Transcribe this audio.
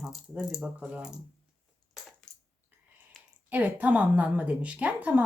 Haftada bir bakalım. Evet, tamamlanma demişken tamam.